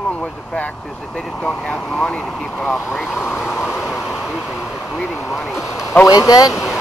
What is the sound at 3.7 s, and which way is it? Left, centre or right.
Vehicle, centre.